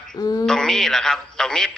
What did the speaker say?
ต้องมีแหละครับ ต้องมี